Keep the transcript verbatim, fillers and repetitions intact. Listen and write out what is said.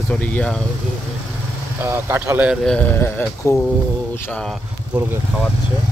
Sorry, কাঁঠালের খোসা গরুকে খাওয়াচ্ছে।